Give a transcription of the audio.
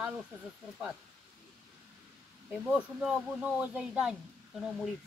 Și s-a surpat. Pe moșul meu a avut 90 de ani când a murit.